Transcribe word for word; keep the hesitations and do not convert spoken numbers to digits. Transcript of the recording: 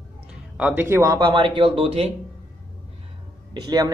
अब देखिए वहाँ पर हमारे केवल दो थे, इसलिए हमने।